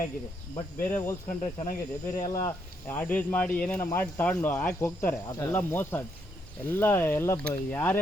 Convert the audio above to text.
ಆಗಿದೆ. ಬಟ್ ಬೇರೆ ಹೋಲ್ಸ್ಕೊಂಡ್ರೆ ಚೆನ್ನಾಗಿದೆ. ಬೇರೆ ಎಲ್ಲ ಅಡ್ವೈಸ್ ಮಾಡಿ ಏನೇನೋ ಮಾಡಿ ತಗೊಂಡು ಹಾಕಿ ಹೋಗ್ತಾರೆ, ಅದೆಲ್ಲ ಮೋಸ. ಎಲ್ಲ ಎಲ್ಲ ಯಾರೇ.